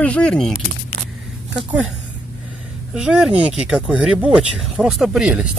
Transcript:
Жирненький. Какой жирненький какой грибочек. Просто прелесть.